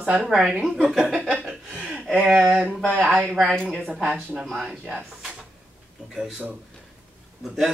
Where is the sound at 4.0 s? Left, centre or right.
Right.